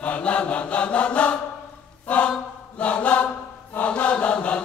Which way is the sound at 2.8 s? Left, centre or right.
Left.